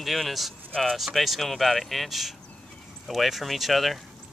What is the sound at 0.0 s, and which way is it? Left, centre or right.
Speech, centre.